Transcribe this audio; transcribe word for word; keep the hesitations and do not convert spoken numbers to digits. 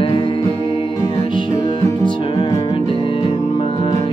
I should have turned in my